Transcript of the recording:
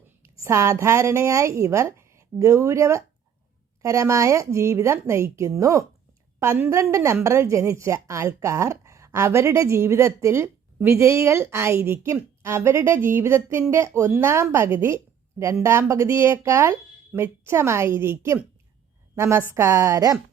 സാധാരണയായി ഇവർ ഗൗരവകരമായ ജീവിതം നയിക്കുന്നു. 12 നമ്പറിൽ ജനിച്ച ആൾക്കാർ അവരുടെ ജീവിതത്തിൽ വിജയികൾ ആയിരിക്കും. അവരുടെ ജീവിതത്തിന്റെ ഒന്നാം പകുതി രണ്ടാം പകുതിയേക്കാൾ മെച്ചമായിരിക്കും. നമസ്കാരം.